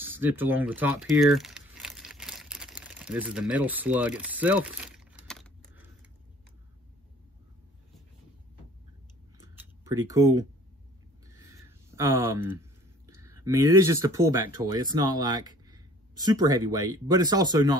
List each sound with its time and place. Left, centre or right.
0.0 s crumpling: centre
9.4 s a sound: centre
13.0 s speech: centre